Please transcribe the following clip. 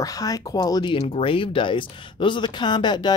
High quality engraved dice. Those are the combat dice.